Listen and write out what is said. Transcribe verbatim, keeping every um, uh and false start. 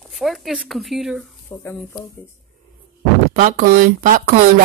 Focus, computer. Fuck, I mean focus. Popcorn, popcorn.